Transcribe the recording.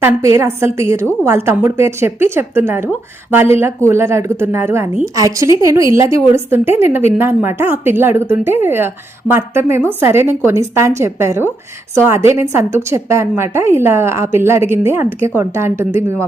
తన పేరు అస్సలు తీయరు, వాళ్ళ తమ్ముడు పేరు చెప్పి చెప్తున్నారు వాళ్ళు ఇలా కూలర్ అడుగుతున్నారు అని. యాక్చువల్లీ నేను ఇల్లది ఓడుస్తుంటే నిన్న విన్నా అనమాట. ఆ పిల్ల అడుగుతుంటే మా అత్త మేము సరే నేను కొనిస్తా అని చెప్పారు. సో అదే నేను సంతుకు చెప్పా అనమాట, ఇలా ఆ పిల్ల అడిగింది అందుకే కొంటా అంటుంది మీ.